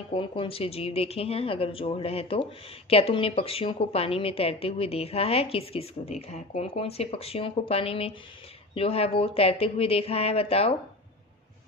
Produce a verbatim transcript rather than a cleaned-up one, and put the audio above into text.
कौन कौन से जीव देखे हैं अगर जोड़ है तो? क्या तुमने पक्षियों को पानी में तैरते हुए देखा है? किस किस को देखा है? कौन कौन से पक्षियों को पानी में जो है वो तैरते हुए देखा है, बताओ।